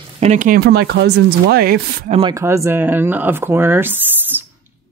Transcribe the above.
And it came from my cousin's wife, and my cousin, of course.